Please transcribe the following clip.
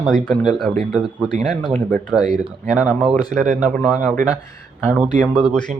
மதிப்பெண்கள் அப்படின்றது கொடுத்தீங்கன்னா இன்னும் கொஞ்சம் பெட்டராக இருக்கும். ஏன்னா நம்ம ஒரு சிலர் என்ன பண்ணுவாங்க அப்படின்னா, நான் 180 கொஷின்.